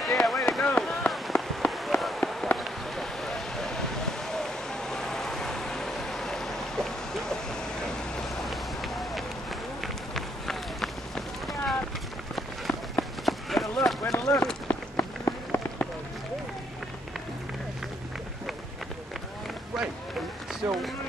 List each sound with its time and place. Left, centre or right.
0.0 s a sound: centre
2.5 s vehicle: centre
9.8 s run: centre
15.2 s rain on surface: left
19.7 s run: centre
20.6 s run: centre